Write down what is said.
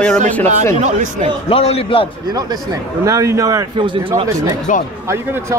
Your remission of sin. You're not listening. Not only blood. You're not listening. Well, now you know how it feels interrupting. You're not listening. Go on. Are you going to tell